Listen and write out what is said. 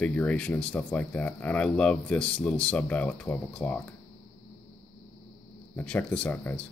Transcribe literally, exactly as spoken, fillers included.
Configuration and stuff like that. And I love this little subdial at twelve o'clock. Now check this out, guys.